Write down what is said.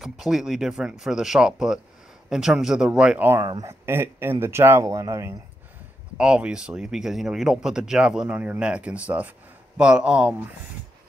Completely different for the shot put in terms of the right arm and the javelin. I mean, obviously, because you don't put the javelin on your neck and stuff. But